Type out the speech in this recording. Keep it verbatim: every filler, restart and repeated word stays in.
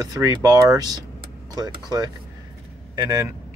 The three bars, click, click, and then.